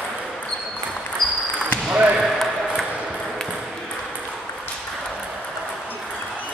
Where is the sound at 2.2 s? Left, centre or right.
Centre.